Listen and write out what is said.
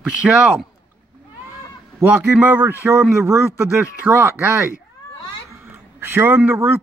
Michelle, walk him over and show him the roof of this truck. Hey, What? Show him the roof.